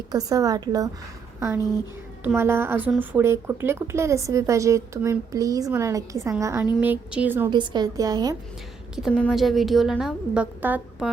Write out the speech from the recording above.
कसं वाटलं आणि तुम्हाला अजून पुढे कुठले कुठले रेसिपी पाहिजे, तुम्ही प्लीज मला नक्की सांगा. आणि मी एक चीज नोटीस करते आहे की तुम्ही माझ्या व्हिडिओला ना बघतात पण.